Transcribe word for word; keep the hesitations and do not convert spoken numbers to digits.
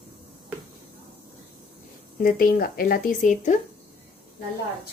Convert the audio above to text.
இந்த தேங்காய் எல்லாத்தையும் சேர்த்து நல்லா அரைச்சி.